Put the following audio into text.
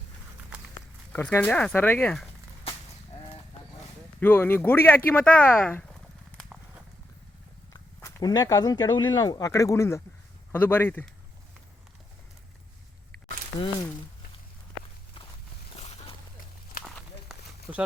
ಕರ್ಸ್ಕೊಂಡ್ಯಾ ಸರ್ಯಾಗಿ? ಅಯ್ಯೋ, ನೀ ಗೂಡಿಗೆ ಹಾಕಿ ಮತ್ತ ಪುಣ್ಯಕ್ಕೆ ಅದನ್ನ ಕೆಡವಲಿಲ್ಲ ನಾವು ಆ ಕಡೆ ಗೂಡಿಂದ. ಅದು ಬರೀ ಐತಿ. ಹುಷಾರ್.